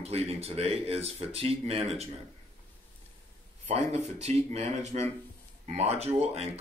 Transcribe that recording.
Completing today is fatigue management. Find the fatigue management module and